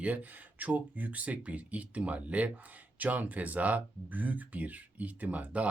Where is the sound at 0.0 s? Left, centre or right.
Right.